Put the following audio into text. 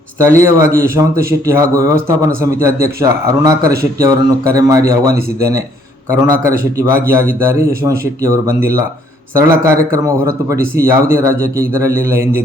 ಸ್ಥಳೀಯವಾಗಿ ಯಶವಂತ ಶೆಟ್ಟಿ ಹಾಗೂ ವ್ಯವಸ್ಥಾಪನಾ ಸಮಿತಿ ಅಧ್ಯಕ್ಷ ಕರುಣಾಕರ ಶೆಟ್ಟಿ ಅವರನ್ನು ಕರೆ ಮಾಡಿ ಆಹ್ವಾನಿಸಿದ್ದೇನೆ. ಕರುಣಾಕರ ಶೆಟ್ಟಿ ಭಾಗಿಯಾಗಿದ್ದಾರೆ. ಯಶವಂತ ಶೆಟ್ಟಿ ಅವರು ಬಂದಿಲ್ಲ. ಸರಳ ಕಾರ್ಯಕ್ರಮ ಹೊರತುಪಡಿಸಿ ಯಾವುದೇ ರಾಜಕೀಯ ಇದರಲ್ಲಿಲ್ಲ ಎಂದಿದ್ದಾರೆ.